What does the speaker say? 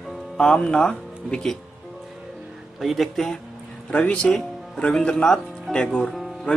आम ना बिके। तो ये देखते हैं, रवि से रविंद्रनाथ टैगोर।